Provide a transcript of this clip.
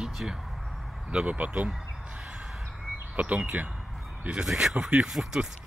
Дабы потом потомки, если таковые будут,